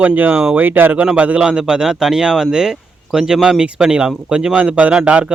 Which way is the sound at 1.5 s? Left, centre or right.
Centre.